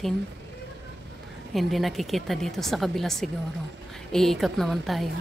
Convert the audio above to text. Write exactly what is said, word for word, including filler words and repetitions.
Hindi nakikita dito sa kabila siguro. Iikot naman tayo.